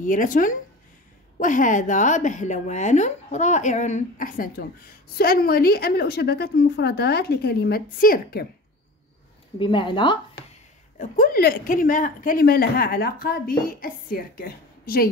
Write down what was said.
وهذا بهلوان رائع. أحسنتم. السؤال الموالي: أملأ شبكة المفردات لكلمة سيرك، بمعنى كل كلمة لها علاقة بالسيرك. جيد.